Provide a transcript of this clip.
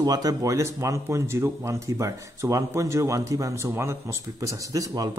Water boil at 1.013 bar. So 1.013 bar means 1 atmospheric pressure. So this 1.